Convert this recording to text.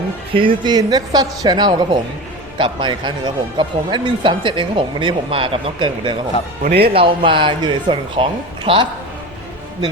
TCG Nexus Channel ครับผมกลับมาอีกครั้งหนึ่งครับผมกับผมแอดมิน37 เองครับผมวันนี้ผมมากับน้องเกิงเหมือนเดิมครับผม ครับ วันนี้เรามาอยู่ในส่วนของคลาส